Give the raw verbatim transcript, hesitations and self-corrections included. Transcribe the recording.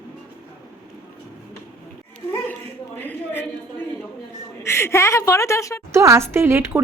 হ্যাঁ হ্যাঁ, পড়ো চশমা। তো আসতেই লেট করে।